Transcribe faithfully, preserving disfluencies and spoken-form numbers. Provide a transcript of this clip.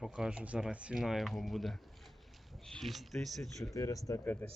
Покажу зараз, ціна його буде шість тисяч чотириста п'ятдесят.